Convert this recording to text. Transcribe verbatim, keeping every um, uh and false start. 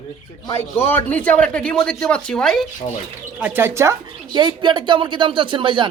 মাই god, নিচে আবার একটা ডিমও দেখতে পাচ্ছি ভাই। হ্যাঁ ভাই। আচ্ছা আচ্ছা, এই পেয়ারটা কেমন কি দাম চাচ্ছেন ভাইজান?